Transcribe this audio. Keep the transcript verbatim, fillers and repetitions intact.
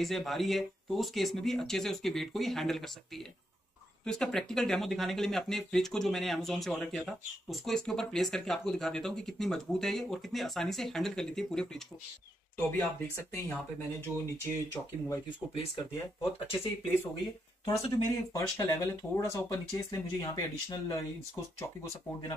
है, भारी है, तो उस केस में भी अच्छे से उसके वेट को ये हैंडल कर सकती है। तो इसका प्रैक्टिकल डेमो दिखाने के लिए मैं अपने फ्रिज को जो मैंने अमेज़न से ऑर्डर किया था उसको इसके ऊपर प्लेस करके आपको दिखा देता हूँ कि कितनी मजबूत है ये और कितनी आसानी से हैंडल कर लेती है पूरे फ्रिज को। तो अभी आप देख सकते हैं यहाँ पे मैंने जो नीचे चौकी मंगवाई थी उसको प्लेस कर दिया है, बहुत अच्छे से ही प्लेस हो गई है। थोड़ा सा जो मेरे फर्श का लेवल है थोड़ा सा ऊपर नीचे, इसलिए मुझे यहाँ पे एडिशनल इसको चौकी को सपोर्ट देना।